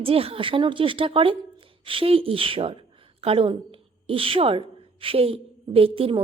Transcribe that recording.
যে হাসানোর চেষ্টা করে সেই ঈশ্বর, কারণ ঈশ্বর সেই ব্যক্তির।